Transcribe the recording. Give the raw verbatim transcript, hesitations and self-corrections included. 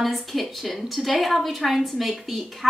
Kitchen. Today I'll be trying to make the